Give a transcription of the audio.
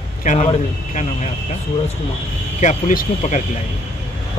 क्या नाम है आपका? सूरज कुमार। क्या पुलिस क्यों पकड़ के लाई?